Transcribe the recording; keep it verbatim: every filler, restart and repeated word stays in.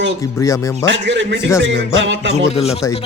Kibria member, Siraj member, Jubodal নেতা।